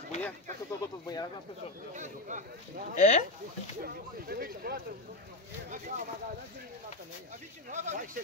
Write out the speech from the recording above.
Mulher, tá que eu tô com outras mulheres, as pessoas. É?